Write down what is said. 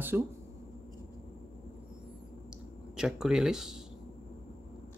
Jack Grealish.